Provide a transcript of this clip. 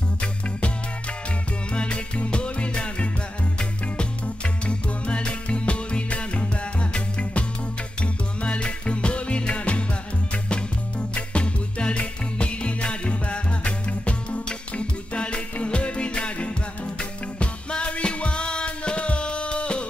Come a little more in a me pie. Come a little more in a me pie. Come a little more in a me pie. Put a little weed in a the pie. Put a little herb in a the pie. Marijuana.